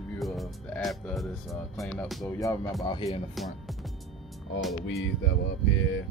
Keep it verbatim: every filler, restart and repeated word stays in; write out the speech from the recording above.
View of the after of this uh, cleanup. So y'all remember out here in the front, all the weeds that were up here.